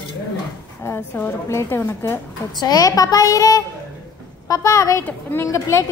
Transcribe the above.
So ஒரு plate உனக்கு வச்சு. ஏ பாப்பா இரு, பாப்பா வெயிட், நீங்கள் பிளேட்.